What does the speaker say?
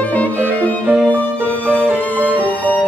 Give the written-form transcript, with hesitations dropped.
(no speech)